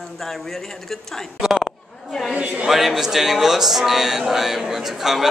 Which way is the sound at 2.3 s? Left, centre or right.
Right.